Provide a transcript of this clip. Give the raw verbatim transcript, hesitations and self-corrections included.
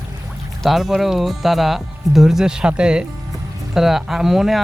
তারপরেও তারা ধৈর্যের সাথে তারা মনে।